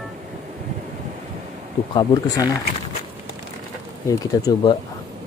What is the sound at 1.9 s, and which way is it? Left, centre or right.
Speech, centre.